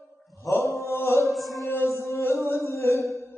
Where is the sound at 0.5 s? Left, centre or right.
Left.